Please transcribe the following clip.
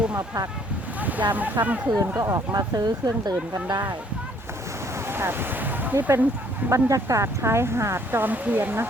มาพัก ยามค่ำคืนก็ออกมาซื้อเครื่องดื่มกันได้ ค่ะ นี่เป็นบรรยากาศชายหาดจอมเทียนนะ